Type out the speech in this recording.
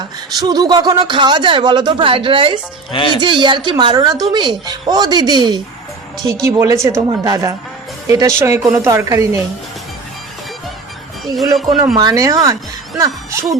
শুধু কখনো খাওয়া যায় বলো তো ফ্রাইড রাইস? হ্যাঁ। কি যে ইয়ার কি মারো না তুমি। ও দিদি, ঠিকই বলেছে তোমার দাদা, এটার সঙ্গে কোনো তরকারি নেই। এগুলো কোনো মানে হয় না শুধু।